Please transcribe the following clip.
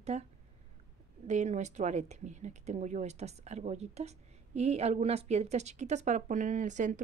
De nuestro arete. Miren, aquí tengo yo estas argollitas y algunas piedritas chiquitas para poner en el centro.